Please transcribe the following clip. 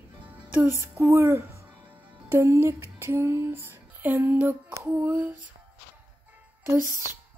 The Squirrel, the Nicktoons, and of course, the